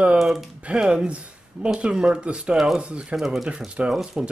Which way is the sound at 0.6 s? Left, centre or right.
Centre.